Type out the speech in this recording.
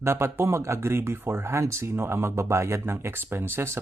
Dapat po mag-agree beforehand sino ang magbabayad ng expenses sa